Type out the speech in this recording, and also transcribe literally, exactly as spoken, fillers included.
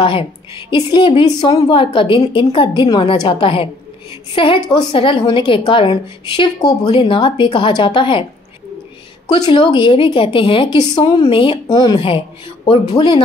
है, इसलिए भी सोमवार का दिन इनका दिन माना जाता है। सहज और सरल होने के कारण शिव को भोलेनाथ भी कहा जाता है। कुछ लोग ये भी कहते हैं कि सोम में ओम है और भोलेनाथ।